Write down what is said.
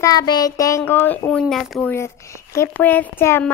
Sabe, tengo unas dudas. ¿Qué puedes llamar?